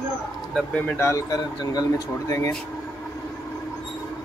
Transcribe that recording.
डब्बे में डालकर जंगल में छोड़ देंगे।